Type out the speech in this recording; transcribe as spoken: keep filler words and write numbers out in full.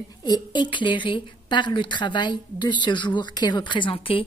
Et éclairé par le travail de ce jour qui est représenté.